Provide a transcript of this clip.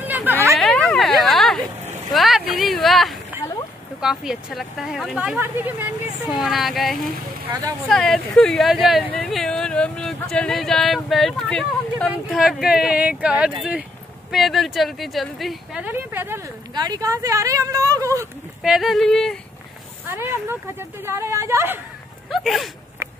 वाह दीदी वाह। हेलो, तो काफी अच्छा लगता है। और इनके फोन आ गए हैं, शायद कोई आ जाए लेने और हम लोग चले जाएं बैठ के। हम थक गए हैं कार से पैदल चलते चलते। पैदल ही पैदल, गाड़ी कहाँ से आ रही है हम लोगों को? पैदल ही है। अरे हम लोग खचरते जा रहे हैं, आ जाओ।